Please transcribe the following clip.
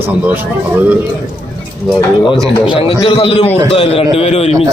സന്തോഷം. അത് എന്താ, ഒരുപാട് സന്തോഷം. ഞങ്ങൾക്കൊരു നല്ലൊരു മുഹൂർത്തമായിരുന്നു രണ്ടുപേരും ഒരുമിച്ച്.